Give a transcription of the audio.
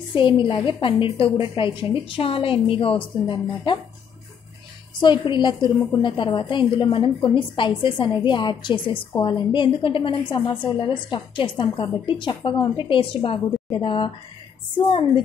Same ఇలాగే పన్నీర్తో కూడా try చేయండి, చాలా ఎమ్మీగా వస్తుందన్నమాట. సో ఇప్పుడు ఇలా తురుముకున్న తర్వాత ఇందులో మనం కొన్ని స్పైసెస్ అనేవి యాడ్ చేసేసుకోవాలండి. ఎందుకంటే మనం సమోసాలలో స్టఫ్ చేస్తాం కాబట్టి చప్పగా ఉంటే టేస్ట్ బాగోదు కదా. సో అందుకే.